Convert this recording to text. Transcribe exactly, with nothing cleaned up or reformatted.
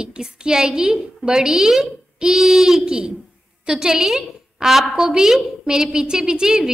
किसकी आएगी? बड़ी ई की। तो चलिए आपको भी मेरे पीछे पीछे।